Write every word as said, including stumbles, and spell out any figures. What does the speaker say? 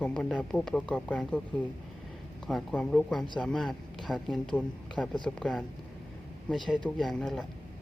ของบรรดาผู้ประกอบการก็คือ ขาดความรู้ความสามารถ ขาดเงินทุน ขาดประสบการณ์ ไม่ใช่ทุกอย่างนั่นละ